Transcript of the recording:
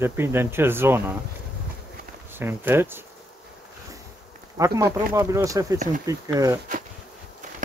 Depinde în ce zonă sunteți. Acum probabil o să fiți un pic